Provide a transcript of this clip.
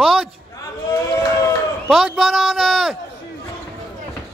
Pojď! Pojď, banáne!